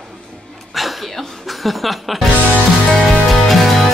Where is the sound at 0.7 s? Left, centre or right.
Centre.